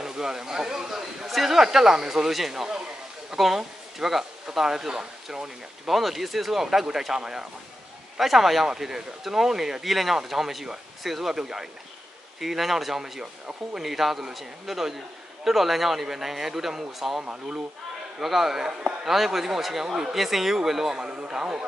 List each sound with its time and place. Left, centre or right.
0.0 s a sound: centre
1.3 s speech: centre
5.9 s speech: centre
8.2 s speech: centre
17.2 s speech: right
18.2 s speech: centre